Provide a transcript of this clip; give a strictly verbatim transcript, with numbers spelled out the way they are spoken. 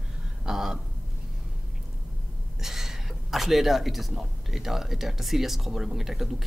আসলে এটা it is not, এটা এটা একটা সিরিয়াস খবর এবং এটা একটা দুঃখের।